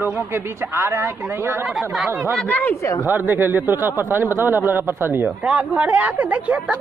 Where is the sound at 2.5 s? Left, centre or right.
Left.